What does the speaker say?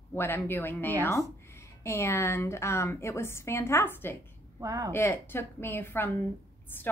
What I'm doing now. Yes. And it was fantastic. Wow. It took me from